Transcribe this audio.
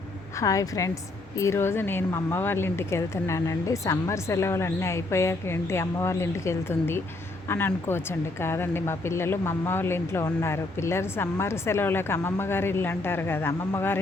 Hi friends, ఈరోజు నేను మా అమ్మ వాళ్ళ ఇంటికి వెళ్తున్నానండి. సమ్మర్ సెలవులన్నీ అయిపోయాక ఏంటి అమ్మ వాళ్ళ ఇంటికి వెళ్తుంది అని అనుకోవచ్చండి. కాదండి, మా పిల్లలు మా అమ్మ వాళ్ళ ఇంట్లో ఉన్నారు. పిల్లలు సమ్మర్ సెలవులకు అమ్మమ్మ గారి ఇల్లు అంటారు కదా, అమ్మమ్మ గారి.